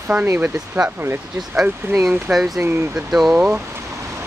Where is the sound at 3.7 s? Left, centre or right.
Right.